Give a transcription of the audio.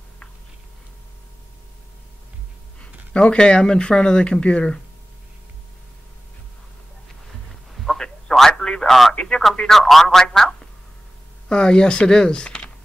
Okay, I'm in front of the computer. Okay, so I believe, is your computer on right now? Yes, it is.